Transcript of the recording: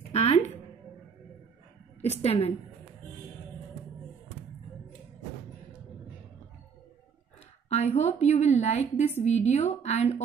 and stamen. I hope you will like this video and